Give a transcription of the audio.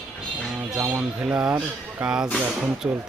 জামান ভিলার কাজ এখন চলতে।